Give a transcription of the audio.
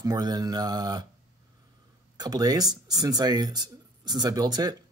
More than a couple days since I built it.